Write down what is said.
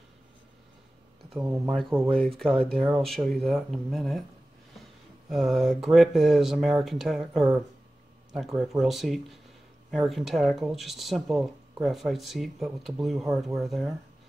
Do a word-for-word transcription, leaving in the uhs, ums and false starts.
Got the little microwave guide there. I'll show you that in a minute. Uh, grip is American Tackle, or not grip, reel seat. American Tackle, just a simple graphite seat, but with the blue hardware there.